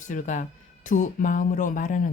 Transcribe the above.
입술과 두 마음으로 말하는.